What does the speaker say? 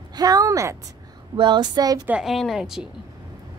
Helmet will save the energy.